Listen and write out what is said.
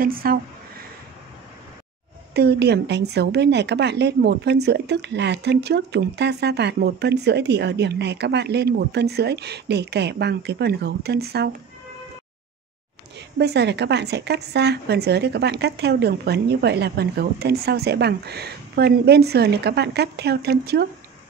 Thân sau. Từ điểm đánh dấu bên này các bạn lên 1,5 phân, tức là thân trước chúng ta ra vạt 1,5 phân thì ở điểm này các bạn lên 1,5 phân để kẻ bằng cái phần gấu thân sau. Bây giờ là các bạn sẽ cắt ra phần dưới thì các bạn cắt theo đường phấn, như vậy là phần gấu thân sau sẽ bằng. Phần bên sườn thì các bạn cắt theo thân trước.